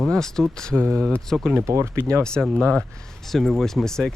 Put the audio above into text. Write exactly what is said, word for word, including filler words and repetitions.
У нас тут е, цокольний поверх піднявся на сьомий-восьмий.